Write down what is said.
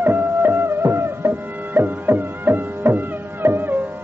(no speech)